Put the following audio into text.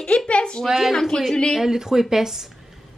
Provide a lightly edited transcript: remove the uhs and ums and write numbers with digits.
Épaisse, je t'ai dit, il manquait du lait. Elle est trop épaisse.